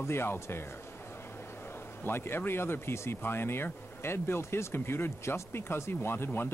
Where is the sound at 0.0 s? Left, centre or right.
Left.